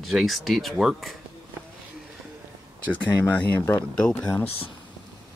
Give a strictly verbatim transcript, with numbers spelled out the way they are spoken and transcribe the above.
J Stitch work. Just came out here and brought the door panels.